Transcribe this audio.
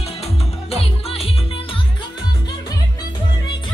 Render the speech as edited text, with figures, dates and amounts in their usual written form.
दिनमा हिँड्ने लखर लखर भेट्न।